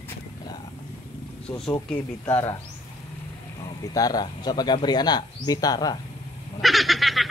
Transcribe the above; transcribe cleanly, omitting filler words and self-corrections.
Kana Suzuki Vitara. Oh, Vitara. Sa pag-abri ana, Vitara.